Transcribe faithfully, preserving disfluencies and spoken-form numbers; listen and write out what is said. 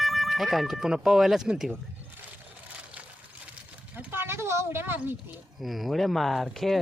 आहे का? आणखी पुन्हा पवायलाच म्हणते बघ. आणि पाण्यात व उड्या मारून येते. हम्म, उड्या मार, खेळ.